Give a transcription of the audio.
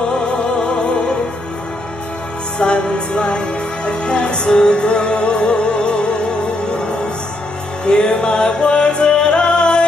Silence like a cancer grows. Hear my words that I